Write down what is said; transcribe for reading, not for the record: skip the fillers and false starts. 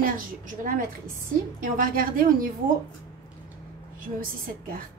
Énergie, je vais la mettre ici et on va regarder au niveau... Je mets aussi cette carte.